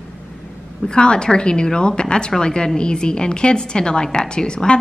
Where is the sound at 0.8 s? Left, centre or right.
Left.